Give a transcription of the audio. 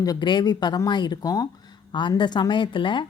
கொஞ்சம் கிரேவி பதமாக இருக்கும். அந்த சமயத்தில்.